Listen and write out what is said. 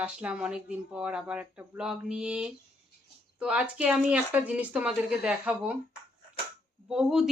আসলাম অনেকদিন পর আবার একটা ব্লগ নিয়ে। তো আজকে আমি একটা জিনিস তোমাদেরকে দেখাবো। বহু।